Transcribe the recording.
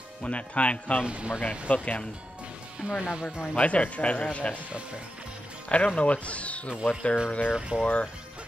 When that time comes and we're going to cook him. We're never going to Why is there a cook that rabbit. treasure chest up there? I don't know what they're there for.